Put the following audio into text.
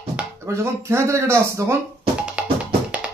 এবার যখন থেঁতরে কেটে আসছে তখন।